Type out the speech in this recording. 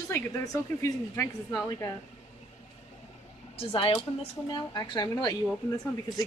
Just like, they're so confusing to drink because it's not like a... Does I open this one now? Actually, I'm gonna let you open this one because it